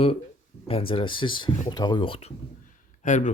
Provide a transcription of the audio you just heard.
Pəncərəsiz otağı yoxdur. Hər bir.